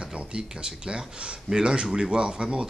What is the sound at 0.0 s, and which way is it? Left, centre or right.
Speech, right.